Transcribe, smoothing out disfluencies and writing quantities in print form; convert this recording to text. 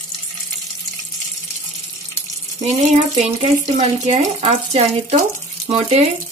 मैंने यहाँ पेन का इस्तेमाल किया है, आप चाहे तो मोटे